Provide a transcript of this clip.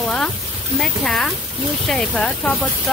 Meta U-shape top.